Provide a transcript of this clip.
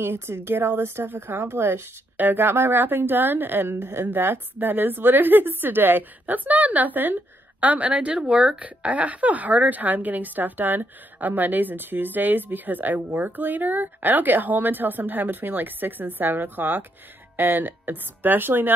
To get all this stuff accomplished. I got my wrapping done, and that is what it is today. That's not nothing. And I did work. I have a harder time getting stuff done on Mondays and Tuesdays because I work later. I don't get home until sometime between like 6 and 7 o'clock. And especially now.